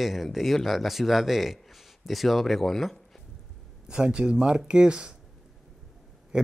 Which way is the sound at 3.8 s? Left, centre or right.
Centre.